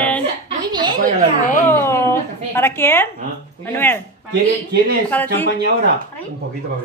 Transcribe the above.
Muy bien. Oh. ¿Para quién? Ah. Manuel. ¿Quieres Para ti. Champaña ahora? Un poquito.